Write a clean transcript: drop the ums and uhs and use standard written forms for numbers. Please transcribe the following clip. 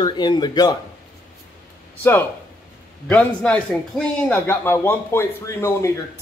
In the gun. So, gun's nice and clean. I've got my 1.3 millimeter.